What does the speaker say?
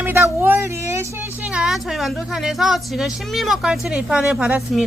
5월 2일 싱싱한 저희 완도산에서 지금 신미먹 갈치를 입판을 받았습니다.